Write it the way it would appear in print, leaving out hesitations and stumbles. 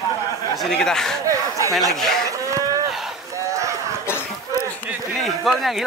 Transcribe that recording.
Di sini kita main lagi. Ini golnya.